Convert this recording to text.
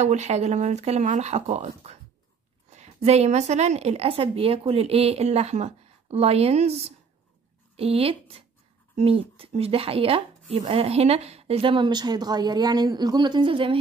أول حاجة لما بنتكلم على حقائق، زي مثلا الأسد بياكل الايه؟ اللحمة، lions eat meat، مش دي حقيقة؟ يبقى هنا الزمن مش هيتغير، يعني الجملة تنزل زي ما.